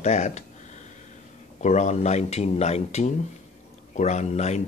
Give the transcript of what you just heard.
That Quran 19:19, Quran 9.